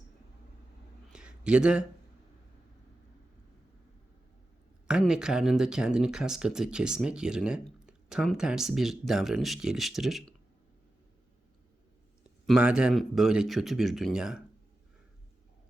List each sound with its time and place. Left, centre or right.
1.1 s a sound: centre
4.9 s speech: centre
12.5 s speech: centre